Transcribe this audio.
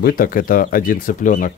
Убыток это один цыпленок.